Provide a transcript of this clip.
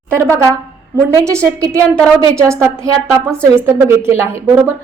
तर बघा, मुंड्यांचे शेप किती अंतरावर द्यायचे असतात हे आता आपण सविस्तर बघितलेलं आहे, बरोबर.